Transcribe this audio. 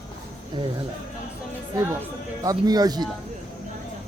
အေးဟုတ်လားအေးပေါ့သားသမီးရောရှိလား။